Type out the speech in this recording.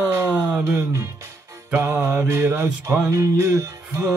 Daar weer uit Spanje.